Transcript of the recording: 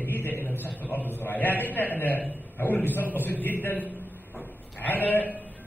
جديدة إلى مساحة الأرض الزراعية. يعني أنا هقول مثال بسيط جدا على.